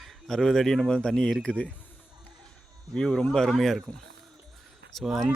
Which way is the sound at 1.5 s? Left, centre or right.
Left.